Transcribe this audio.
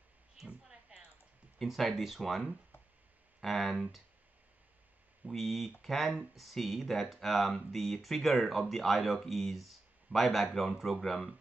Inside this one, and we can see that the trigger of the iDoc is by background program.